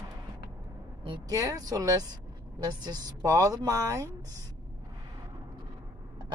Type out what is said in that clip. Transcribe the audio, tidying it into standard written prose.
Okay, so let's just spa the minds.